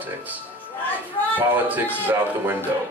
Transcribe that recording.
Politics is out the window.